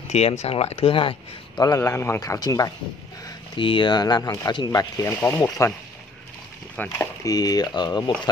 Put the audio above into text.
Thì em sang loại thứ hai, đó là lan hoàng thảo trinh bạch. Thì lan hoàng thảo trinh bạch thì em có một phần. Thì ở một phần.